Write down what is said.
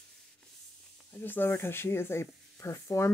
I just love her because she is a performer.